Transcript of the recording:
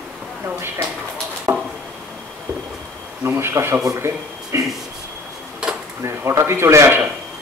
নমস্কার। নমস্কার সকলকে। মানে হঠাৎই চলে আসা।